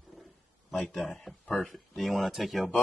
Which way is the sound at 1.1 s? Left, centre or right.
Centre.